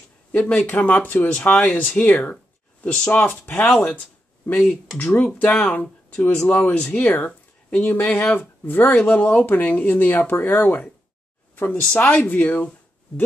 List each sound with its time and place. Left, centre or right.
0.3 s speech: left
1.5 s speech: centre